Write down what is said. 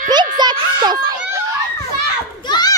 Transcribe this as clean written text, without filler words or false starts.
Big Zach stuff.